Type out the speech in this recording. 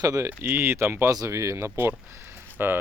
І там базовий набор.